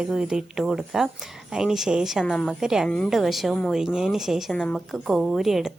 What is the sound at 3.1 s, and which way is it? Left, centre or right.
A woman's voice, centre.